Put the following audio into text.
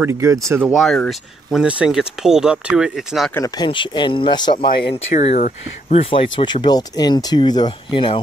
Pretty good, so the wires, when this thing gets pulled up to it, it's not going to pinch and mess up my interior roof lights, which are built into the,